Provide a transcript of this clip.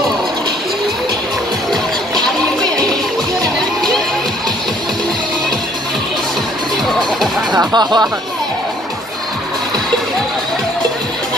How do you feel? You good?